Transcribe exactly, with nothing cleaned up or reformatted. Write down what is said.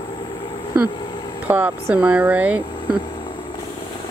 Pops, am I right?